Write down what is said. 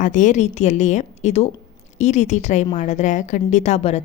ಅದೇ ರೀತಿಯಲ್ಲಿ ಇದು ಈ ರೀತಿ ಟ್ರೈ ಮಾಡಿದ್ರೆ ಖಂಡಿತ ಬರುತ್ತೆ.